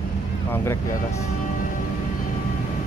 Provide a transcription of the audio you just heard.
Anggrek di atas.